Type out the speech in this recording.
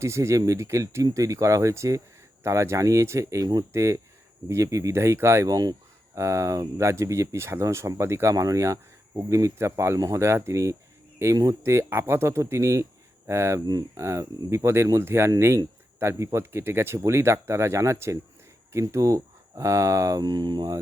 যে medical team তৈরি করা হয়েছে তারা জানিয়েছে এই মুহূর্তে বিজেপি বিধায়িকা এবং রাজ্য বিজেপি সাধারণ সম্পাদিকা মাননীয়া অগ্নিমিত্রা পাল মহোদয়া, তিনি এই মুহূর্তে আপাতত তিনি বিপদের মধ্যে আর নেই, তার বিপদ কেটে গেছে বলেই ডাক্তাররা জানাচ্ছেন। কিন্তু।